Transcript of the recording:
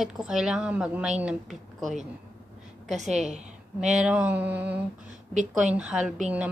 Bakit ko kailangan mag-mine ng Bitcoin? Kasi merong Bitcoin halving na.